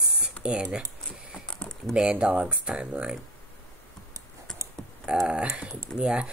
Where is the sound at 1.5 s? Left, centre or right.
Centre.